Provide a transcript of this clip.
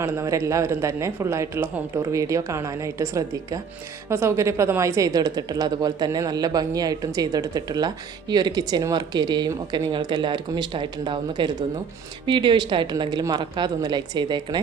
കാണുന്നവരെല്ലാവരും തന്നെ ഫുള്ളായിട്ടുള്ള home tour video കാണാനായിട്ട് ശ്രദ്ധിക്കുക. അപ്പോൾ സൗകര്യപ്രദമായി ചെയ്തെടുത്തിട്ടുള്ള, അതുപോലെ തന്നെ നല്ല ഭംഗിയായിട്ടും ചെയ്തെടുത്തിട്ടുള്ള ഈ ഒരു കിച്ചനും വർക്ക് ഏരിയയും ഒക്കെ നിങ്ങൾക്ക് എല്ലാവർക്കും ഇഷ്ടമായിട്ടുണ്ടാവുമെന്ന് കരുതുന്നു. വീഡിയോ ഇഷ്ടമായിട്ടുണ്ടെങ്കിൽ മറക്കാതെ ഒന്ന് ലൈക്ക് ചെയ്തേക്കണേ.